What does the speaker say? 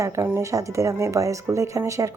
তার কারণে সাজিদের আমি ভয়েসগুলো এখানে শেয়ার।